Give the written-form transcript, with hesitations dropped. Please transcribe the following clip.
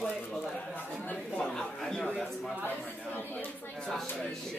I know, that's my problem right now. I'm like, should I